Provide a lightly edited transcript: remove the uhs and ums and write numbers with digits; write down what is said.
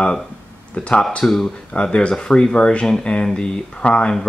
The top two, there's a free version and the Prime.